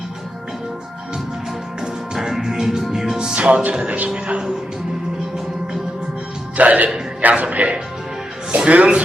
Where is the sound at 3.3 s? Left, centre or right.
Right.